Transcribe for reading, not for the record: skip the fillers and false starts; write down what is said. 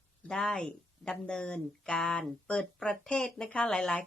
ได้ดำเนินการเปิดประเทศนะคะ หลายๆ